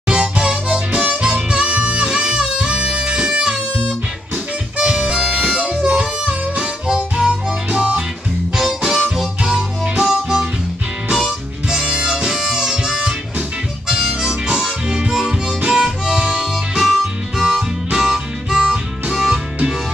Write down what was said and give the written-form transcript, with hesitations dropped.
(no speech)